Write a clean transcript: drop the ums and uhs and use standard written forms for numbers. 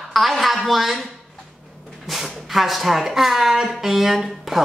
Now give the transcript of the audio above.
I have one. Hashtag ad and post.